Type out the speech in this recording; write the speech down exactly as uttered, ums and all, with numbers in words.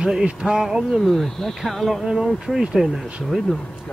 That is part of them, they cut a lot of them old trees down that side, not?